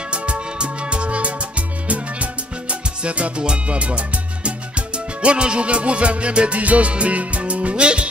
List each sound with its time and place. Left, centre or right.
0.1 s music: right
2.7 s music: right